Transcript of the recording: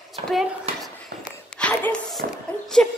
Sper. Haideți să începem.